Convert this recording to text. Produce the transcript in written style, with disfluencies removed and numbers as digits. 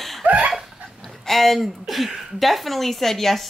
And he definitely said yes.